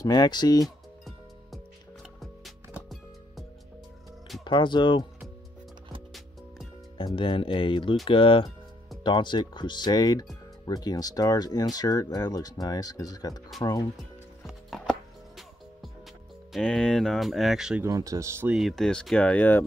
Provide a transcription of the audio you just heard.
Maxi, Campazzo, and then a Luka Doncic Crusade Rookie and Stars insert. That looks nice because it's got the chrome. And I'm actually going to sleeve this guy up.